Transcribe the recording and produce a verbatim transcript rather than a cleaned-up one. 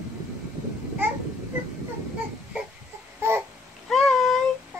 Hi!